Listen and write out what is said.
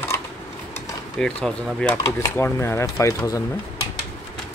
8000, अभी आपको डिस्काउंट में आ रहा है 5000 में।